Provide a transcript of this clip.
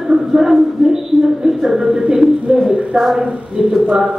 Проблему знищення 328 гектарів лісопарку.